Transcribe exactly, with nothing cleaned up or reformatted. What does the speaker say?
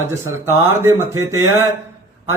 اج سرکار دے متھے تے ہے۔